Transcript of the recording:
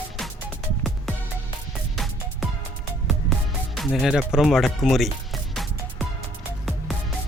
നേരെ അപ്പുറം വടക്കുമുറി.